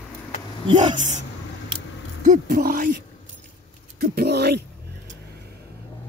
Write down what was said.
Yes! Goodbye! Goodbye!